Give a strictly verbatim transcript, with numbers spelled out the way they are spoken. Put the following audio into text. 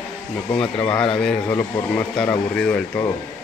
Me pongo a trabajar a veces solo por no estar aburrido del todo.